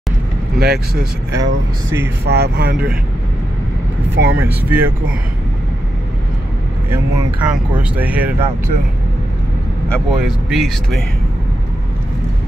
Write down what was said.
Lexus LC500 performance vehicle. M1 Concourse they headed out to. That boy is beastly.